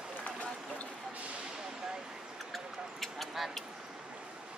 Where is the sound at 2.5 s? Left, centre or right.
Centre.